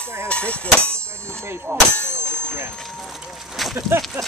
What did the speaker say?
I had a picture of the look on your face when that barrel hit the ground.